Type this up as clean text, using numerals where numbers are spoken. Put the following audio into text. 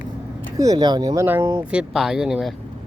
คือแล้วนี่มานั่งซิดป่าอยู่นี่แหม